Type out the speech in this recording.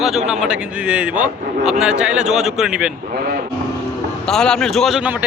যোগাযোগ নাম্বারটা কিন্তু দিয়ে দিব, আপনারা চাইলে যোগাযোগ করে নেবেন। তাহলে আপনার যোগাযোগ নাম্বারটা।